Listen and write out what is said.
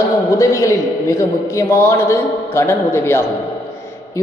வழங்கும் உதவிகளில் மிக முக்கியமானது கடன் உதவியாகும்.